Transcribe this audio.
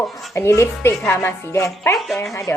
อันนี้ลิปสติกค่ะมาสีแดงแป๊ดเลยนะคะเดี๋ยว